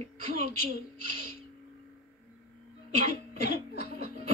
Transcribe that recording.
Crunchy.